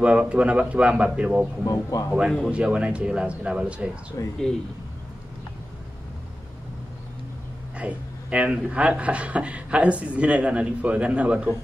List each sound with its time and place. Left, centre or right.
0.0 s speech: centre
1.6 s speech: left
2.0 s speech: centre
4.2 s speech: left
7.7 s speech: centre